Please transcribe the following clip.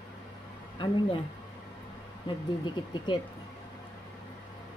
Ano niya, nagdidikit-dikit.